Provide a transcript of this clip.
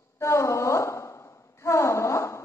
त, थ.